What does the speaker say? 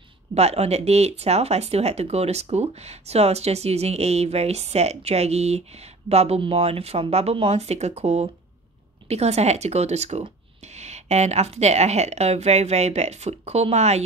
But on that day itself, I still had to go to school, so I was just using a very sad, draggy Bubblemon from Bubblemon Sticker Co. because I had to go to school. And after that, I had a very, very bad food coma. I